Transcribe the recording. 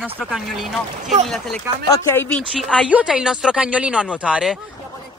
Nostro cagnolino, tieni la telecamera. Ok, Vinci, aiuta il nostro cagnolino a nuotare.